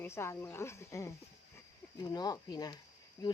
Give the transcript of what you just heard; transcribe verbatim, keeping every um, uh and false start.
อยู่ชานเมือง อืม อยู่นอกพี่นะ